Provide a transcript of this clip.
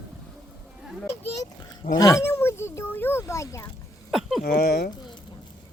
He. Karnımızı doyuracak. He.